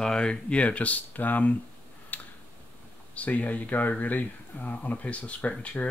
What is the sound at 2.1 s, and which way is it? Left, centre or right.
Tick-tock, left.